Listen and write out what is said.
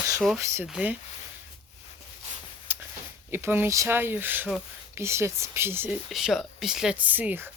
Йшов сюди і помічаю, що після цих.